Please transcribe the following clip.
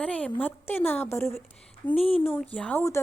ಮತ್ತೆ ನಾ ಬರುವೆ, ನೀನು ಯಾವುದಕ್ಕೂ.